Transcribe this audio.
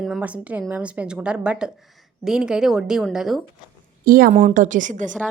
Members ఉంటే 10 members పెంచుకుంటారు. But దీనికైతే వడ్డీ ఉండదు. ఈ అమౌంట్ వచ్చేసి దసరా.